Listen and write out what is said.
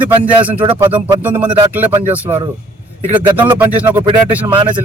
పనిచేయాల్సిన చోట 19 మంది డాక్టర్లే పనిచేస్తున్నారు. ఇక్కడ గతంలో పనిచేసిన ఒక పీడియాట్రిషియన్ మానేసి.